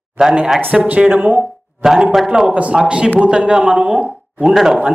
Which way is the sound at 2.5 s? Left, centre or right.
Right.